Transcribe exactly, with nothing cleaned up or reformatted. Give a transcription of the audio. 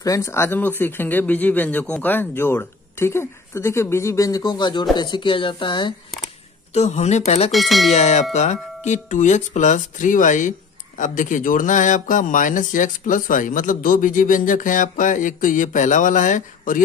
Friends आज हम लोग सीखेंगे बीजी व्यंजकों का जोड़। ठीक है, तो देखिए बीजी व्यंजकों का जोड़ कैसे किया जाता है। तो हमने पहला क्वेश्चन लिया है आपका कि two x plus three y, अब देखिए जोड़ना है आपका minus x plus Y, मतलब दो बीजी व्यंजक है आपका, एक तो ये पहला वाला है और ये।